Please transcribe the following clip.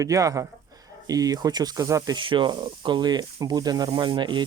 Трудяга. І хочу сказати, що коли буде нормальне.